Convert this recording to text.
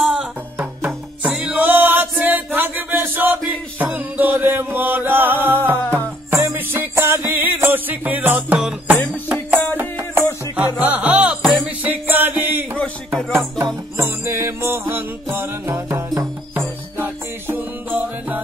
ছিল আছে থাকবে সবই সুন্দরে মরা। প্রেম শিকারী রসিক রতন, প্রেম শিকারী রসিক রতন, প্রেম শিকারী রসিক রতন, মনে মহান্তর না জানি চেষ্টা কি সুন্দর।